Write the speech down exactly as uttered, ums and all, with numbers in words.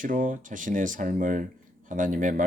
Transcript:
로 자신의 삶을 하나님의